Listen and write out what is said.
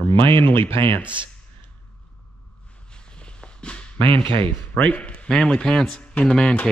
Or manly pants. Man cave, right? Manly pants in the man cave.